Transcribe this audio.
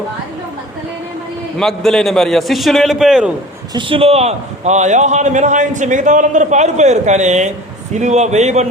వారిలో మగ్దలేనే మరియ. మగ్దలేనే మరియ. శిష్యులు వెళ్ళిపోయారు. శిష్యులు యోహాను మినహాయించి మిగతా వాళ్ళందరూ పారిపోయారు. కానీ సిలువ వేయబడిన.